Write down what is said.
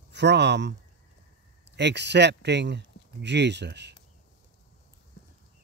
from accepting Jesus.